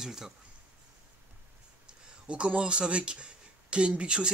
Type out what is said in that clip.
Résultats. On commence avec Kane Big Show.